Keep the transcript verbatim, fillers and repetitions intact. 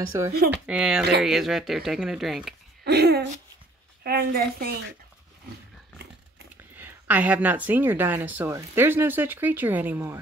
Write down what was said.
Dinosaur. Yeah, there he is right there taking a drink. From the sink. I have not seen your dinosaur. There's no such creature anymore.